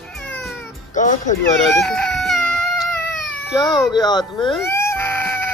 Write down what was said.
कहाँ खजुआ रहा है? देखो क्या हो गया हाथ में।